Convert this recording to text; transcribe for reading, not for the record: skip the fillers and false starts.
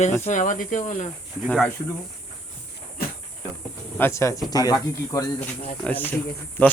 সময় আবার দিতে হবে না? যদি আইসু দেবো। আচ্ছা আচ্ছা, ঠিক আছে। বাকি কি করে দেখো। আচ্ছা। ঠিক আছে।